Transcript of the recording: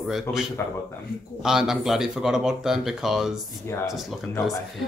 Rich. But we forgot about them. And I'm glad he forgot about them because just look at this.